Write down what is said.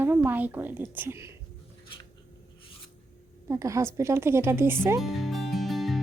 মাই করে দিচ্ছে। তাকে হসপিটাল থেকে এটা দিচ্ছে।